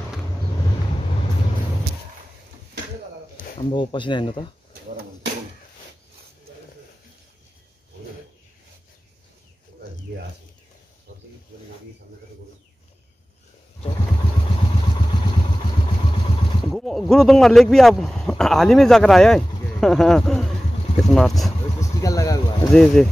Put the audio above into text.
आम्बो पसिना हेर्नु त। गुरुदोंगमार लेक भी अब हाल ही में जाकर आया है। 21 मार्च। स्टिकर लगा हुआ है। जी जी।